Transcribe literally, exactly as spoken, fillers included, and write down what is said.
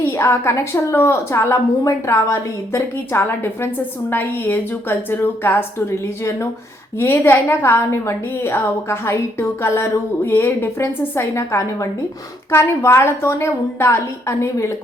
ఆ కనెక్షన్లో చాలా మూమెంట్ రావాలి. ఇద్దరికి చాలా డిఫరెన్సెస్ ఉన్నాయి, age, culture, cost, రిలీజియను ఏదైనా కానివ్వండి, ఒక హైట్, కలరు, ఏ డిఫరెన్సెస్ అయినా కానివ్వండి, కానీ వాళ్ళతోనే ఉండాలి అని వీళ్ళకు.